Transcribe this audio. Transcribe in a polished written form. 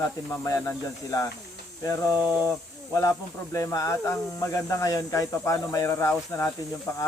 Natin mamaya nandyan sila. Pero wala pong problema at ang maganda ngayon kahit papaano mairaraos na natin yung pang